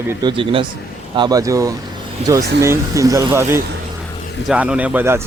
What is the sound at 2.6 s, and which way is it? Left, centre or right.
Speech, centre.